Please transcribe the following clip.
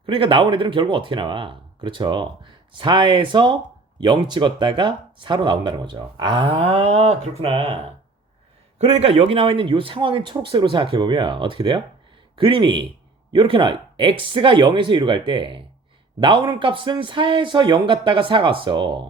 그러니까 나온 애들은 결국 어떻게 나와? 그렇죠. 4에서 0 찍었다가 4로 나온다는 거죠. 아, 그렇구나. 그러니까 여기 나와 있는 이 상황을 초록색으로 생각해보면 어떻게 돼요? 그림이 이렇게 나와. x가 0에서 2로 갈 때 나오는 값은 4에서 0 갔다가 4 갔어.